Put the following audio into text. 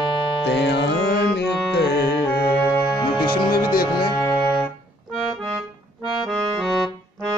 ध्यान कर। नोटेशन में भी देख लें।